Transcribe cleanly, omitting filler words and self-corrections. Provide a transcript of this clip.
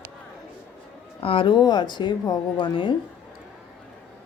আরও আছে ভগবানের।